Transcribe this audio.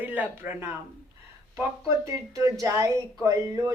প্রণাম। পক্ষতীর্থ যাই কইল।